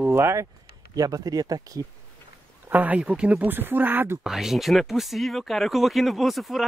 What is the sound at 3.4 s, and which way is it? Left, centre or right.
Speech, right.